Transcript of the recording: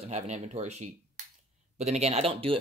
Have an inventory sheet. But then again, I don't do it.